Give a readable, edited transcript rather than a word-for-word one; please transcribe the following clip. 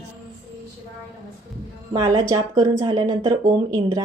माला जाप करून झाल्यानंतर ओम इंद्रा.